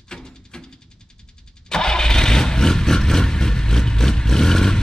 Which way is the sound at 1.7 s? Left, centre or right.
Centre.